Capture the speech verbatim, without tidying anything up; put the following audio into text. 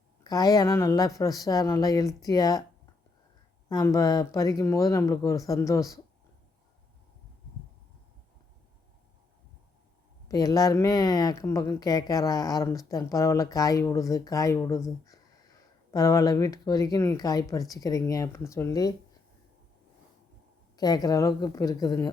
காய் ஆனால் நல்லா ஃப்ரெஷ்ஷாக நல்லா ஹெல்த்தியாக நம்ம பறிக்கும் போது நம்மளுக்கு ஒரு சந்தோஷம். இப்போ எல்லாருமே அக்கம் பக்கம் கேட்க ஆரம்பிச்சிட்டாங்க, பரவாயில்ல காய் விடுது காய் விடுது, பரவாயில்ல வீட்டுக்கு வரைக்கும் நீங்கள் காய் பறிச்சுக்கிறீங்க அப்படின்னு சொல்லி கேட்குற அளவுக்கு இப்போ இருக்குதுங்க.